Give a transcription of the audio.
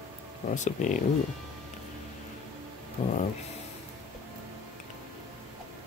Recipe, ooh. Hold on.